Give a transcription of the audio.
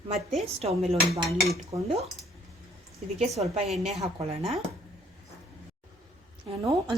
ಮತ್ತು ಸ್ಟವ್ ಮೇಲೆ ಒಂದು ಬಾಣಲಿ ಇಟ್ಕೊಂಡು ಇದಕ್ಕೆ ಸ್ವಲ್ಪ ಎಣ್ಣೆ ಹಾಕ್ಕೊಳ್ಳೋಣ. ನಾನು ಒಂದು